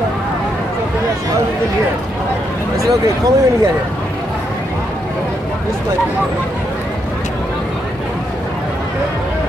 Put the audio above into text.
How's it here? I said, okay, call me when you get here. This might be good.